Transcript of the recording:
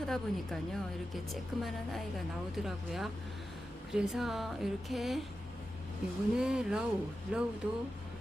하다 보니까요, 이렇게 쬐끄만한 아이가 나오더라고요. 그래서 이렇게 이거는 러우도.